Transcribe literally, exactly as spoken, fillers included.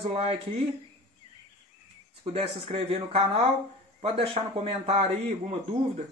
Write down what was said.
O like aí. Se puder se inscrever no canal, pode deixar no comentário aí alguma dúvida.